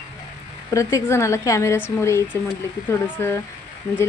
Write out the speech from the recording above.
प्रत्येक जणाला कॅमेऱ्यासमोर यायचं म्हटलं की थोडंसं म्हणजे.